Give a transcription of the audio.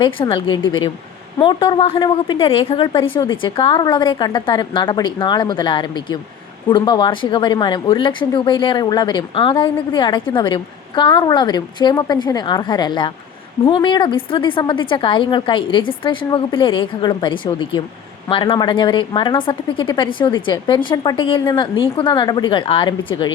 അപേക്ഷ നൽകേണ്ടി വരും. മോട്ടോർ വാഹന വകുപ്പിന്റെ രേഖകൾ പരിശോധിച്ച് കാറുള്ളവരെ കണ്ടെത്താനും നടപടി നാളെ മുതൽ ആരംഭിക്കും. കുടുംബ വാർഷിക വരുമാനം 1 ലക്ഷം രൂപയിലേറെ ഉള്ളവരും ആദായനികുതി അടയ്ക്കുന്നവരും കാറുള്ളവരും ക്ഷേമ പെൻഷന് അർഹരല്ല. ഭൂമിയുടെ വിസ്തൃതി സംബന്ധിച്ച കാര്യങ്ങൾക്കായി രജിസ്ട്രേഷൻ വകുപ്പിലെ രേഖകളും പരിശോധിക്കും. മരണമടഞ്ഞവരെ മരണ സർട്ടിഫിക്കറ്റ് പരിശോധിച്ച് പെൻഷൻ പട്ടികയിൽ നിന്ന് നീക്കുന്ന നടപടികൾ ആരംഭിച്ചു കഴിഞ്ഞു.